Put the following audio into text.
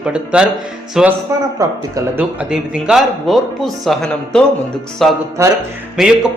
పడతారు. స్వస్థాన ప్రాప్తి కలదు. అదేవిధంగా ఓర్పు సహనంతో ముందుకు సాగుతారు. మీ యొక్క